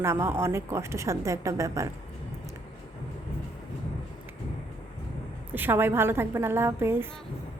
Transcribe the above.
নামা অনেক কষ্টসাধ্য একটা ব্যাপার। সবাই ভালো থাকবেন, আল্লাহ হাফেজ।